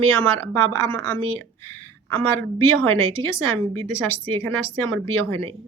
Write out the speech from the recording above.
আমার বাবা, আমার বিয়ে হয় নাই, ঠিক আছে? আমি বিদেশ আসছি, এখানে আসছি, আমার বিয়ে হয় নাই।